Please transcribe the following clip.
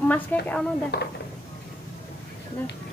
Mas kayak ono dah. Nah.